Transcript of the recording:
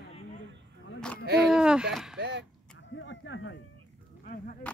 Hey, this is back to back.